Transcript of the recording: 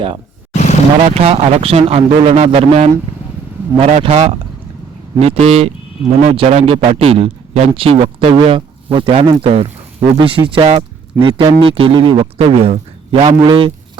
मराठा आरक्षण आंदोलनादरम्यान मराठा नेते मनोज जरांगे पाटील यांची वक्तव्य व त्यानंतर ओबीसीच्या नेत्यांनी केलेली वक्तव्य यामुळे.